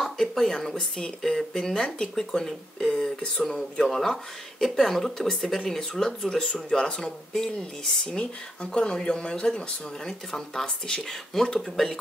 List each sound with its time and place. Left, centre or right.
0.0 s speech: centre
8.2 s speech: left